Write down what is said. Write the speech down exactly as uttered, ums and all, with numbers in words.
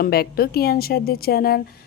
Back to Kiyan Shaddi channel.